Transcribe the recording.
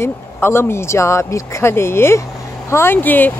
Alamayacağı bir kaleyi hangi